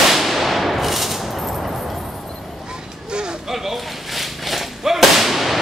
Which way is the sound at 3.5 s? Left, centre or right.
Centre.